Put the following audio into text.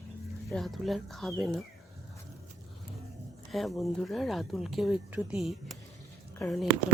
রাতুল আর খাবে না। হ্যাঁ বন্ধুরা, রাতুলকেও একটু দিই, কারণ এই।